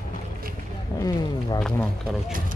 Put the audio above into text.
Вагонам, короче.